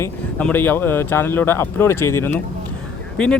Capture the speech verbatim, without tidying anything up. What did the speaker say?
നമ്മുടെ ഈ ചാനലിലൂടെ അപ്ലോഡ് ചെയ്തിരുന്നു. പിന്നീട്.